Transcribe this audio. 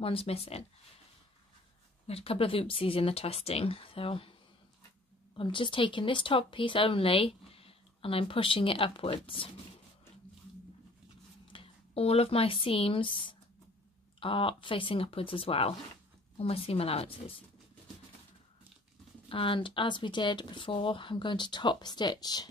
One's missing. We had a couple of oopsies in the testing, so I'm just taking this top piece only and I'm pushing it upwards. All of my seams are facing upwards as well, all my seam allowances. And as we did before, I'm going to top stitch.